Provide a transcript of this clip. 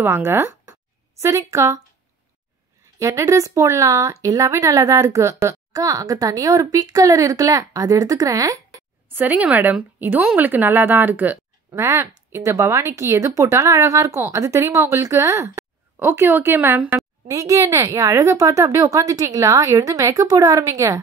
வாங்க. சரிக்கா. என்ன ட்ரெஸ் போடலாம்? எல்லாமே நல்லா தான் இருக்கு. அக்கா, அங்க தனியா ஒரு பிங்க் கலர் இருக்குல்ல, அதை எடுத்துக்கிறேன். சரிங்க மேடம், இதுவும் உங்களுக்கு நல்லா தான் இருக்கு. மேம், இந்த பவானிக்கு எது போட்டாலும் அழகா இருக்கும், அது தெரியுமா உங்களுக்கு? Okay okay ma'am. நீங்க என்ன என் அழகை பார்த்து அப்படியே உட்காந்துட்டீங்களா? எழுந்து மேக்கப் போட ஆரம்பிங்க.